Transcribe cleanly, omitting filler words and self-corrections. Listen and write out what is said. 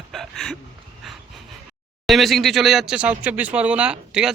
এই মেশিনটি চলে যাচ্ছে সাউথ 24 পরগনা, ঠিক আছে।